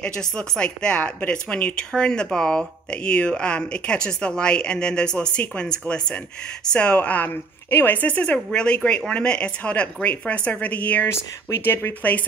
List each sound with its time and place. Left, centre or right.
0.0 s speech: centre
11.1 s speech: left